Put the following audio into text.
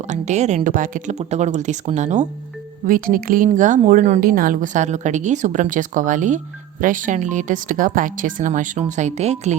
అంటే 2 ప్యాకెట్ల పుట్టగొడుగులు తీసుకున్నాను. వీటిని క్లీన్గా 3 నుండి 4 సార్లు కడిగి శుభ్రం చేసుకోవాలి. ఫ్రెష్ అండ్ లేటెస్ట్గా ప్యాక్ చేసిన మష్రూమ్స్ అయితే.